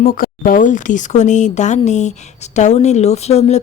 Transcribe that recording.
ఒక బౌల్ తీసుకొని దాన్ని స్టవ్ని లో ఫ్లేమ్లో.